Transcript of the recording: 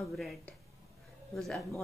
Bread, because I'm